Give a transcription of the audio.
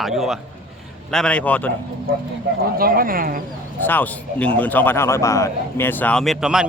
อยู่วะ ได้มาได้พอตัวนี้ 2,500 เศร้า12,500 บาท เมียสาวเม็ดประมาณ